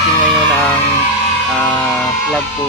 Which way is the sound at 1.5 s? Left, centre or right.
Centre.